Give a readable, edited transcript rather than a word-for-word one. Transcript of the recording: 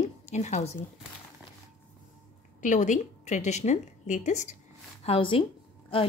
And housing. Clothing, traditional, latest. Housing, early.